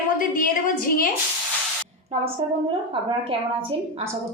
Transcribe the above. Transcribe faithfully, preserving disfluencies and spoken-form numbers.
এর মধ্যে দিয়ে দেবো ঝিঙে। নমস্কার বন্ধুরা, আপনারা কেমন আছেন? আশা করছি।